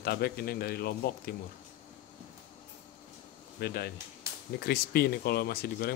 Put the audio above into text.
Tabek, ini yang dari Lombok Timur. Beda ini. Ini crispy ini kalau masih digoreng.